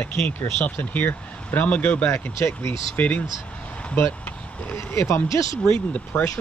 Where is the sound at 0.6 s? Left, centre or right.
Left.